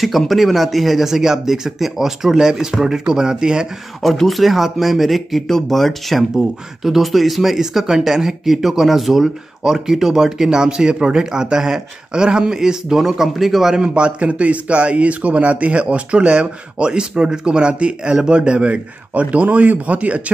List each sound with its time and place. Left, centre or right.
0.0 s speech: centre; by 3.6 s right
4.0 s speech: centre
6.3 s speech: centre
13.7 s a man's voice: right